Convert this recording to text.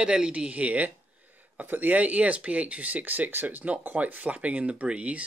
Red LED here. I put the ESP8266 so it's not quite flapping in the breeze.